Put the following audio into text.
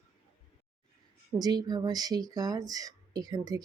যেই বাবা সেই কাজ। এখান থেকে।